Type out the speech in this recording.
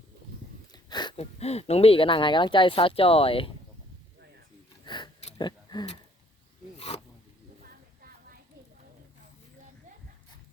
น้องบี้ก็นั่งให้กำลังใจสาวจอย